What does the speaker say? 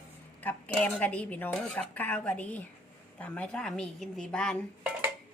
กับแกมก็ดีพี่น้องเออกับข้าวก็ดี ทำให้ถ้ามีกินที่บ้าน